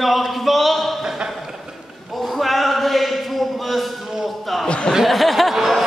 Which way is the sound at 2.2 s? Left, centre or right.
Centre.